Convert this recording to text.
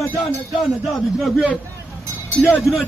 Jana jana jabi gina gwiyo. Ya juna.